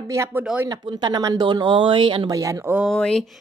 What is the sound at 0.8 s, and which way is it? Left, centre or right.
Speech, right.